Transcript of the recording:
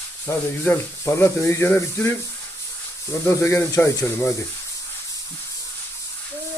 Hadi güzel parlatın, iyicene bitirin. Ondan sonra gelin çay içelim hadi.